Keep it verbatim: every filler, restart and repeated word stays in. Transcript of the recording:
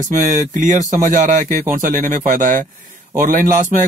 इसमें क्लियर समझ आ रहा है कि कौन सा लेने में फायदा है। और लाइन लास्ट में।